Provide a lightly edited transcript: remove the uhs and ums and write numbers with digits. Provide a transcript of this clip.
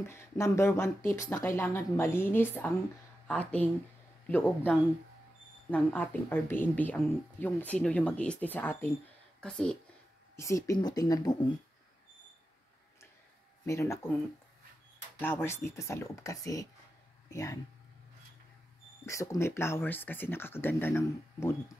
Number one tips na kailangan malinis ang ating loob ng ating Airbnb, yung sino yung mag stay sa atin. Kasi isipin mo, tingnan mo, oh. Meron akong flowers dito sa loob kasi, ayan. Gusto ko may flowers kasi nakakaganda ng mood.